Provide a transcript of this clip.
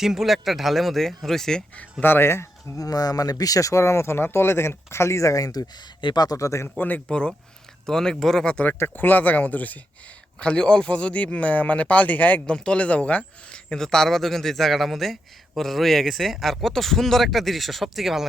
Simple একটা ঢালের মধ্যে রয়েছে দাঁড়ায়, মানে বিশ্বাস করার মতো না। তলে দেখেন খালি জায়গা, কিন্তু এই পাথরটা দেখেন অনেক বড়, তো অনেক বড় পাথর একটা খোলা জায়গার মধ্যে রয়েছে। খালি অল্প যদি মানে পাল্টি খায় একদম তলে যাবো গা, কিন্তু তার বাদেও কিন্তু এই জায়গাটার মধ্যে ওরা রয়ে গেছে। আর কত সুন্দর একটা দৃশ্য, সব থেকে ভালো।